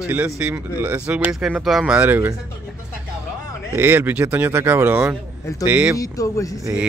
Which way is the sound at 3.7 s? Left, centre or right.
Right.